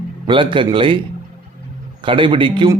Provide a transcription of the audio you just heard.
விளக்கங்களை கடைபிடிக்கும்.